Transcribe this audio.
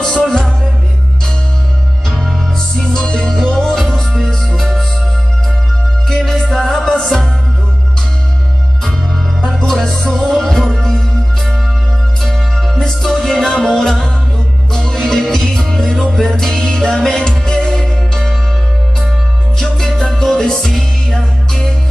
Consolarme si no tengo tus besos? ¿Qué me estará pasando al corazón por ti? Me estoy enamorando hoy de ti, pero perdidamente. Yo que tanto decía que